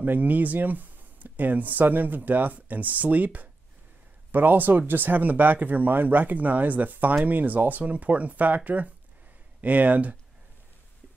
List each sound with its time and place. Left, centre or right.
0.0 s speech: right